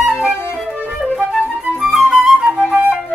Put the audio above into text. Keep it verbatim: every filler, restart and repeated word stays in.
(no speech)